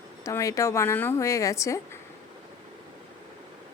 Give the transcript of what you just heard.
তো আমার এটাও বানানো হয়ে গেছে।